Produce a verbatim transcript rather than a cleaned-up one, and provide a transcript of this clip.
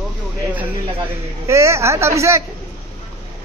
ए हट अभिषेक.